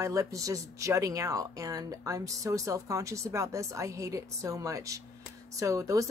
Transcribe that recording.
My lip is just jutting out, and I'm so self-conscious about this. I hate it so much. So those